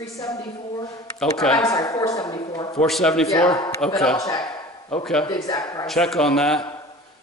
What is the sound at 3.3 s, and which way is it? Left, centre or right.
A man's voice, centre.